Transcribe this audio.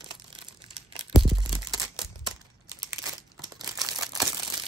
(no speech)